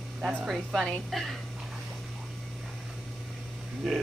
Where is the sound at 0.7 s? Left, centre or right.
Centre.